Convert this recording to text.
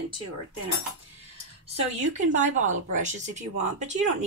Too, or thinner. So you can buy bottle brushes if you want, but you don't need.